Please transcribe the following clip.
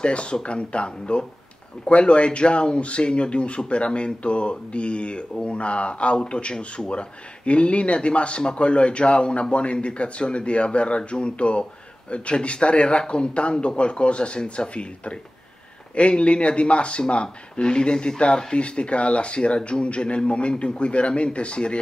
Stesso cantando, quello è già un segno di un superamento di una autocensura. In linea di massima quello è già una buona indicazione di aver raggiunto, cioè di stare raccontando qualcosa senza filtri. E in linea di massima l'identità artistica la si raggiunge nel momento in cui veramente si riesce.